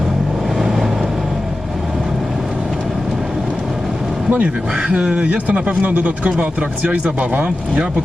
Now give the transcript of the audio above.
No nie wiem, jest to na pewno dodatkowa atrakcja i zabawa. Ja